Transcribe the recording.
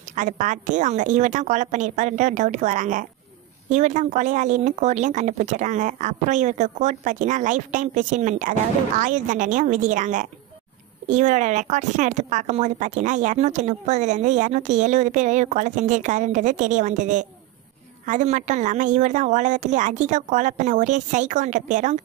அதை பார்த்து அவங்க இவர் தான் கொலை பண்ணியிருப்பாருன்ற டவுட்டுக்கு வராங்க. இவர் தான் கொலையாளின்னு கோர்ட்லேயும் கண்டுபிடிச்சிடுறாங்க. அப்புறம் இவருக்கு கோர்ட் பார்த்தீங்கன்னா லைஃப் டைம் ப்ரிசன்மெண்ட், அதாவது ஆயுள் தண்டனையும் விதிக்கிறாங்க. இவரோட ரெக்கார்ட்ஸ்லாம் எடுத்து பார்க்கும்போது பார்த்தீங்கன்னா 230லேருந்து 270 பேர் வரையும் கொலை செஞ்சிருக்காருன்றது தெரிய வந்தது. அது மட்டும் இல்லாமல் இவர் தான் உலகத்துலேயே அதிக கொலை பண்ண ஒரே சைக்கோன்ற பேரும்.